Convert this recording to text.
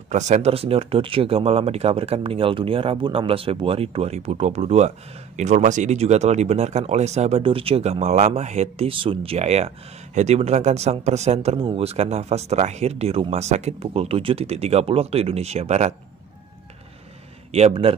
Presenter senior Dorce Gamalama dikabarkan meninggal dunia Rabu 16 Februari 2022. Informasi ini juga telah dibenarkan oleh sahabat Dorce Gamalama, Hetty Sunjaya. Hetty menerangkan sang presenter menghembuskan nafas terakhir di rumah sakit pukul 7.30 waktu Indonesia Barat. Ya benar,